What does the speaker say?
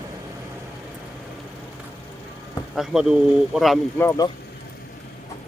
อ่ะมาดูรำอีกรอบเนาะ